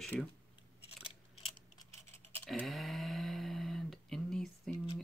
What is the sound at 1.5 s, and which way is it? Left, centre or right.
Coin, centre.